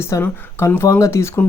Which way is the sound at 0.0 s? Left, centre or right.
Left.